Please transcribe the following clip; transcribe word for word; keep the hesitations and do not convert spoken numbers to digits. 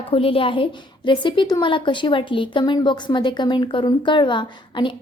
दाखवलेली आहे. रेसिपी तुम्हाला कशी वाटली कमेंट बॉक्समध्ये कमेंट करून कळवा आणि.